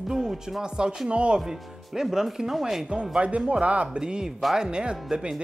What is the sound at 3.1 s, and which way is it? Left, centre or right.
Speech, right.